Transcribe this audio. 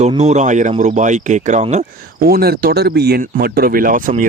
90,000 ரூபாய் கேட்குறாங்க. ஓனர் தொடர்பு எண் மற்றும் விலாசம்.